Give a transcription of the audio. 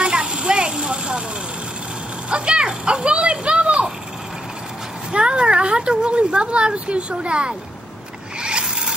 I got way more bubbles. Oscar, a rolling bubble! Skylar, I had the rolling bubble I was going to show Dad.